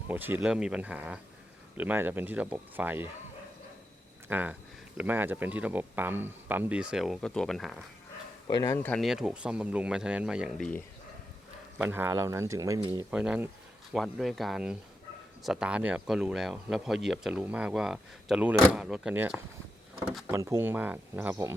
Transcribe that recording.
หัวฉีดเริ่มมีปัญหา หรือไม่อาจจะเป็นที่ระบบไฟ หรือไม่อาจจะเป็นที่ระบบปั๊ม ปั๊มดีเซลก็ตัวปัญหา เพราะฉะนั้นคันนี้ถูกซ่อมบำรุง maintenance มาอย่างดี ปัญหาเหล่านั้นจึงไม่มี เพราะฉะนั้นวัดด้วยการสตาร์ทเนี่ยก็รู้แล้ว แล้วพอเหยียบจะรู้มากว่าจะรู้เลยว่ารถคันนี้มันพุ่งมากนะครับผม